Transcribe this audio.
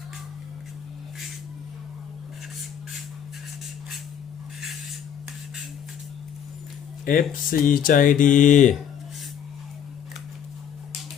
FC ใจดี